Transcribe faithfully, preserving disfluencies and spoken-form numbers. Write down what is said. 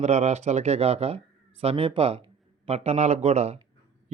రాష్ట్రాలకే కాక సమీప పట్టణాలకు కూడా.